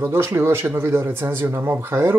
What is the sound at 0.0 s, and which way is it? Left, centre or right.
Speech, right.